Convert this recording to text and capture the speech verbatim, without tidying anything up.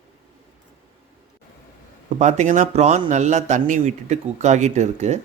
இப்போ பார்த்தீங்கன்னா ப்ரான் நல்லா தண்ணி விட்டுட்டு குக் ஆகிட்டு இருக்குது.